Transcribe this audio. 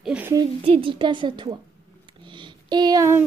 Fait dédicace à toi. Et